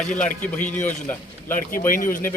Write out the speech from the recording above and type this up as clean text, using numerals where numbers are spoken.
माझी लाडकी बहीण योजना, लाडकी बहीण योजने.